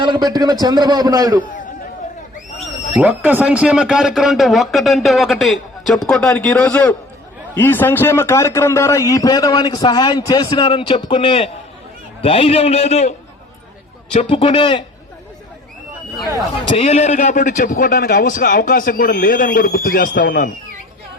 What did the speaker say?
పెట్టుకున్న చంద్రబాబు నాయుడు ఒక్క సంక్షేమ కార్యక్రమం అంటే ఒక్కటంటే ఒకటి చెప్పుకోవటానికి ఈరోజు ఈ సంక్షేమ కార్యక్రమం ద్వారా ఈ పేదవానికి సహాయం చేసినారని చెప్పుకునే ధైర్యం లేదు, చెప్పుకునే చేయలేరు కాబట్టి చెప్పుకోవడానికి అవకాశం కూడా లేదని కూడా గుర్తు చేస్తా ఉన్నాను.